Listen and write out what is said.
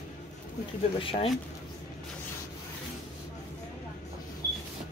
Which is a bit of a shame.